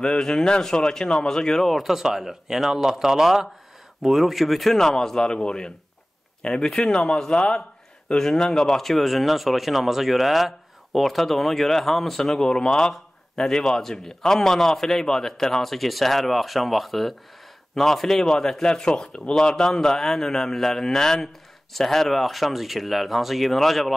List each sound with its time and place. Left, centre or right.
0.0 s speech: centre
1.8 s speech: centre